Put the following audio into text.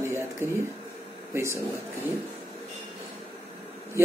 યાદ કરીએ, પછી શરૂઆત કરીએ.